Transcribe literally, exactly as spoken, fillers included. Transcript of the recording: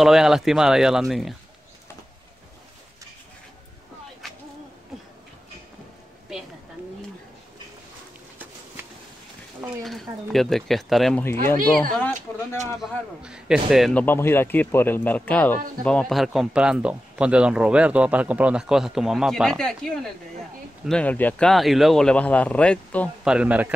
No la vayan a lastimar ahí a la niña. Pesa esta niña. No lo voy a sacar. Fíjate que estaremos yendo. ¿Por dónde van a pasar, bro? Este, nos vamos a ir aquí por el mercado. Vamos a pasar comprando. Ponte don Roberto, va a pasar comprando unas cosas a tu mamá para. ¿Aquí en este de aquí o en el de allá? No, en el de acá, y luego le vas a dar recto para el mercado.